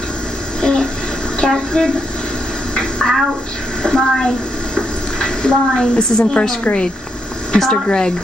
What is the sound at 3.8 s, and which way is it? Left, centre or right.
Speech, centre.